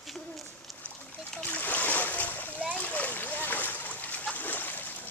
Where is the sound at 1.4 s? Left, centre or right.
Left.